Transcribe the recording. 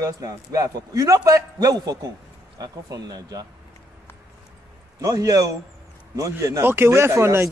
Just now, where I for you know where we for come? I come from Naija. Not here o. Not here now. Okay, where from Nigeria?